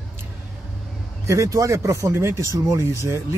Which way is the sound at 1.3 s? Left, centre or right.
Right.